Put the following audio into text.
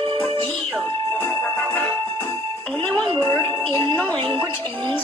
Yield. Only one word in the language ends.